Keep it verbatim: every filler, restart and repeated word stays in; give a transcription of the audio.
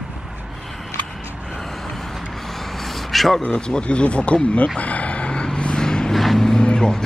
Schade, dass sowas hier so verkommt, ne? Ja.